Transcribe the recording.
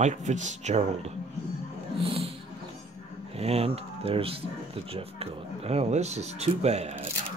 Mike Fitzgerald. And there's the Jeffcoat. Well, this is too bad.